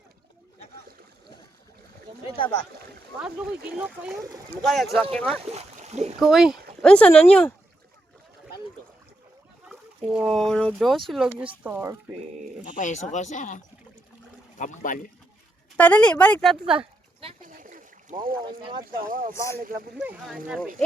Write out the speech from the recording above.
Rita ba? Madlo ko'y gilok kayo. Mukha yung sakit ma? Di ko oy. Unsa na niyo? Wow, nagdaw sila yung starfish. Apa ya suka siya? Kambal. Ta dali, balik ta ta. Mawa ang mata, oh, balik labod mo.